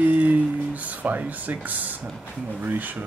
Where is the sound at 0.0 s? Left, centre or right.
Right.